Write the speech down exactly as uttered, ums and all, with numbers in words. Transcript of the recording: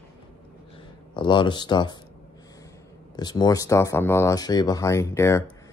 A lot of stuff. There's more stuff I'm not allowed to show you behind there.